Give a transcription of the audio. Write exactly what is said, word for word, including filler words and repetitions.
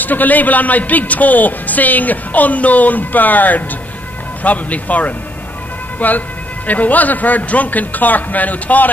Stuck a label on my big toe saying unknown bird. Probably foreign. Well, if it wasn't for a drunken Cork man who thought